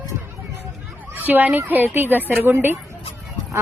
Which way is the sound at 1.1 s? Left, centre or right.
Right.